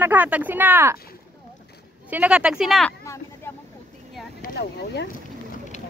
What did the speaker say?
Naghatag sina? Sino naghatag sina? Namin na di among puting ya. Nalawhaw ya.